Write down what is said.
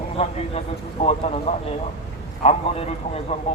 공산주의자들 주었다는 거 아니에요? 암거래를 통해서 뭐.